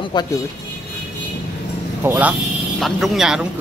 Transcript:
Qua chửi khổ lắm, đánh rung nhà rung.